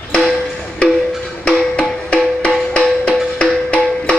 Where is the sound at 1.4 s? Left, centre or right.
Left.